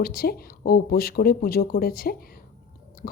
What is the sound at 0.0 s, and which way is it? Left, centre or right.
Speech, left.